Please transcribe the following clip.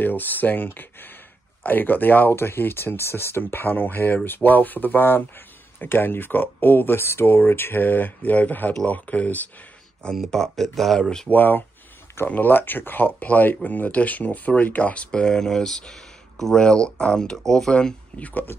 Sink. You've got the Alde heating system panel here as well for the van. Again, you've got all the storage here, the overhead lockers and the back bit there as well. Got an electric hot plate with an additional 3 gas burners, grill and oven. You've got the